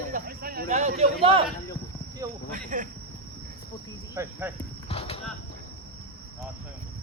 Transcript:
야, 뒤에 온다. 뒤에 오.